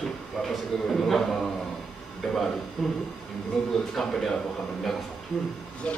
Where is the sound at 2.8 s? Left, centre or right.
Centre.